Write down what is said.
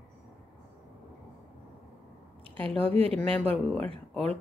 I love you. Remember, we were all